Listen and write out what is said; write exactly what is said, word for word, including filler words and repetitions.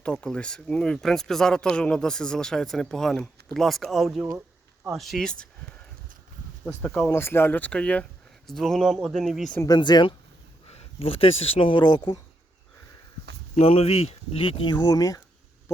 Авто колись. Ну і в принципі зараз теж воно досить залишається непоганим. Будь ласка, Audi A шість. Ось така у нас лялючка є. З двигуном один і вісім бензин двохтисячного року. На новій літній гумі.